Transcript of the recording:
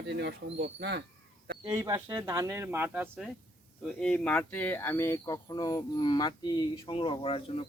নেওয়া সম্ভব না। এই পাশে ধানের মাঠ আছে, তো এই মাঠে আমি কখনো মাটি সংগ্রহ করার জন্য।